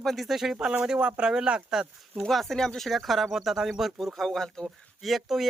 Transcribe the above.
बंदिस्त शेळी पालनामध्ये वापरावे लागतात. उगा असं नाही आमच्या शेळ्या खराब होतात, आम्ही भरपूर खाऊ घालतो. एक तो.